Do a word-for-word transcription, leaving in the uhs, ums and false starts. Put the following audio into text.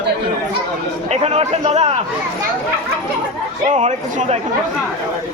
এখানে বসেন দাদা। ও হরে কৃষ্ণ দা, এখানে বসেন।